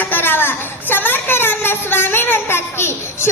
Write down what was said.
करावा. समर्थ रामदास स्वामी म्हणतात की.